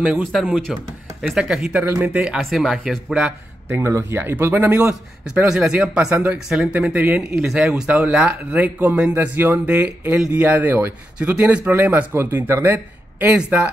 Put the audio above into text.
Me gustan mucho. Esta cajita realmente hace magia, es pura tecnología. Y pues bueno, amigos, espero se la sigan pasando excelentemente bien y les haya gustado la recomendación de el día de hoy. Si tú tienes problemas con tu internet, esta